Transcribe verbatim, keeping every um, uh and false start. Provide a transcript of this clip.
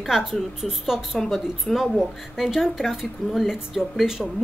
Car to to stalk somebody, it will not work. Nigerian traffic will not let the operation.